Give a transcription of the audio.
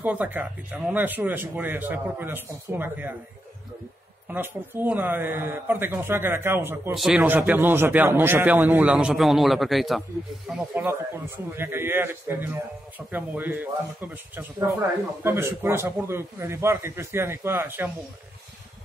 Cosa capita, non è solo la sicurezza, è proprio la sfortuna che hai. Una sfortuna, a parte che non so neanche la causa. Sì, non sappiamo nulla, non sappiamo nulla, per carità. Non ho parlato con nessuno neanche ieri, quindi non sappiamo come è successo. Però come sicurezza a bordo delle barche in questi anni qua siamo.